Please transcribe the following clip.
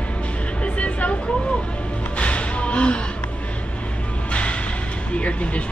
This is so cool. The air conditioning.